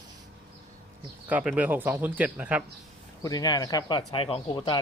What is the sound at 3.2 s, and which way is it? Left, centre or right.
Speech, centre.